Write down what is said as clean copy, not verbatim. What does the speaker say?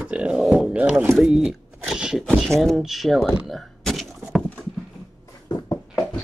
Still gonna be chin chillin'.